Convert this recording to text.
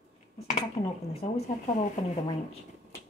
Let's see if I can open this. I always have trouble opening the ranch.